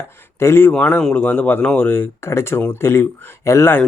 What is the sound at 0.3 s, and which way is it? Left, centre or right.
Speech, left.